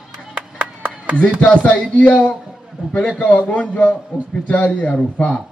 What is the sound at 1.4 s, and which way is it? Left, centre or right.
A man's voice, left.